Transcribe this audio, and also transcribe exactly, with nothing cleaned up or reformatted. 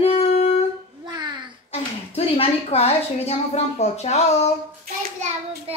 Va. Eh, tu rimani qua, eh, ci vediamo fra un po'. Ciao! Stai bravo.